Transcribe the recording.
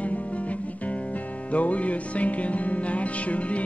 Though you're thinking that you're